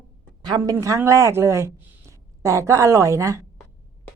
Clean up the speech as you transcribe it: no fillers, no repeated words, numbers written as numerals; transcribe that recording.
ทำเป็นครั้งแรกเลย แต่ก็อร่อยนะ